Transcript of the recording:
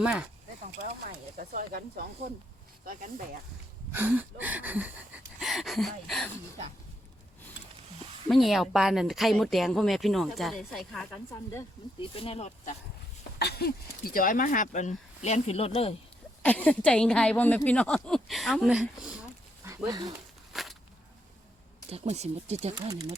มา ได้ต้องไปเอาใหม่แล้วก็ซอยกันสองคนซอยกันแบกลงมาไปดีจ้ะ ไม่แย่เอาปลานั่นไข่มดแดงพ่อแม่พี่น้องจ้ะ แต่บ่ได้ใส่ขากันสั้นเด้อมันติดไปในรถจ้ะ พี่จอยมาหับอันเลียนขึ้นรถเลย ใจง่ายพ่อแม่พี่น้อง เอามาเบิด จักมันสิหมดจักว่าไหนหมด